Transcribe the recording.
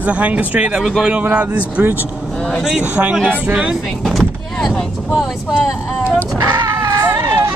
The Hangar Straight that we're going over now, this bridge. Hangar Straight. Yeah, well, it's where.